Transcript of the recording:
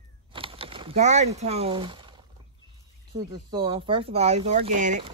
Garden tone to the soil. First of all, it's organic.